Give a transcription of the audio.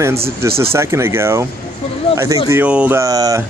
Just a second ago. I think the old